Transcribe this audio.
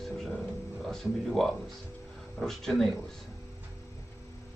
Вже асимілювалося, розчинилося.